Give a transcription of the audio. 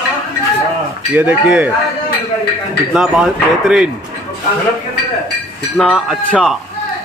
ये देखिए कितना बेहतरीन, कितना अच्छा।